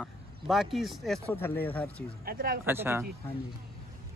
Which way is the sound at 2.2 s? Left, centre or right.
Right.